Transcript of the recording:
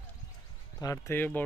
তার থেকে বড়।